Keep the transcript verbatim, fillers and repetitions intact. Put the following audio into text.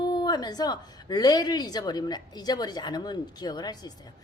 하면서 레를 잊어버리면, 잊어버리지 않으면 기억을 할 수 있어요.